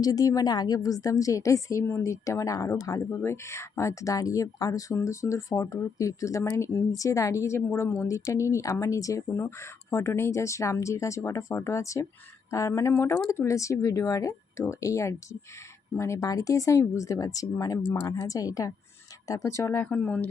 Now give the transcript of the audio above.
যদি মানে আগে বুঝতাম যে এটাই সেই মন্দিরটা, মানে আরও ভালোভাবে হয়তো দাঁড়িয়ে আরও সুন্দর সুন্দর ফটো ক্লিপ তুলতাম। মানে নিচে দাঁড়িয়ে যে পুরো মন্দিরটা নিয়ে নিই, আমার নিজের কোনো ফটো নেই, জাস্ট রামজির কাছে কটা ফটো আছে, আর মানে মোটামুটি তুলেছি ভিডিও আরে। তো এই আর কি, মানে বাড়িতে এসে আমি বুঝতে পারছি মানে মানা যায় এটা। তারপর চলো এখন মন্দির।